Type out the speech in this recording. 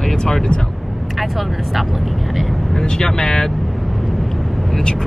It's hard to tell. I told him to stop looking at it. And then she got mad. And then she